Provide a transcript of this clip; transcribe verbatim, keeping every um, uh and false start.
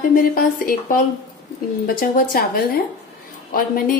मेरे पास एक बाउल बचा हुआ चावल है और मैंने।